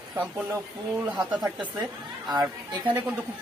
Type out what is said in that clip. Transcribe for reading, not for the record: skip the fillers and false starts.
সম্পূর্ণ ফুল হাতা থাকতেছে। আর এখানে কিন্তু খুব